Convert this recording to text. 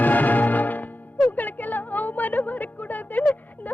உங்களுக்கெல்லாம் அவமானம் வரக்கூடாதுன்னு.